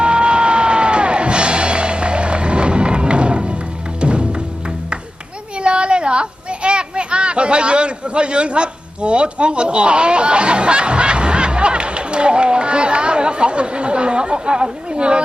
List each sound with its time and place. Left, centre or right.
0.0 s music: right
5.5 s children playing: right